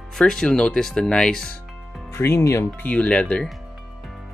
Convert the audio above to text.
First, you'll notice the nice premium PU leather.